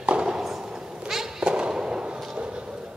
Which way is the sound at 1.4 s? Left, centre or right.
Right.